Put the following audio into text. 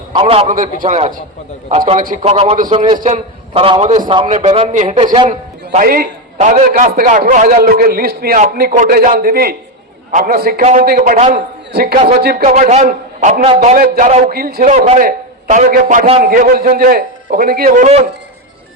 আমরা আপনাদের পিছনে আছি। আজকে অনেক শিক্ষক আমাদের সঙ্গে এসেছেন, তারা আমাদের সামনে ব্যানার নিয়ে হেঁটেছেন। তাই তাদের কাছ থেকে 18,000 লোকের লিস্ট নিয়ে আপনি কোর্টে যান দিদি, আপনার শিক্ষামন্ত্রীকে পাঠান, শিক্ষা সচিবকে পাঠান, আপনার দলের যারা উকিল ছিল ওখানে তাদেরকে পাঠান, গিয়ে বলছেন যে ওখানে গিয়ে বলুন।